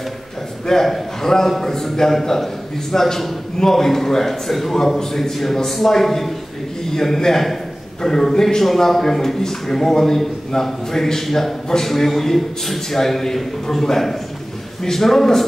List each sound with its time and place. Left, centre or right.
0.7 s a man's voice: centre
4.7 s a man's voice: centre